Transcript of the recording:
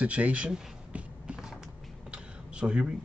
Situation. So here we